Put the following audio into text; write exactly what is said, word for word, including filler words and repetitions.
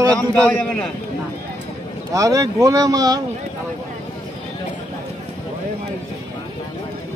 আরে গোলে মার।